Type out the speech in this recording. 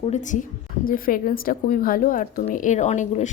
করেছি যে ফ্রেগরেন্সটা খুবই ভালো, আর তুমি এর অনেকগুলো।